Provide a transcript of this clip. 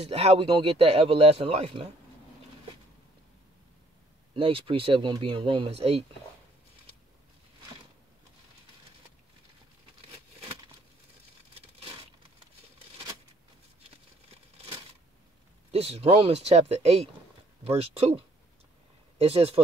How we gonna get that everlasting life, man? Next precept gonna be in Romans 8. This is Romans chapter 8, verse 2. It says, for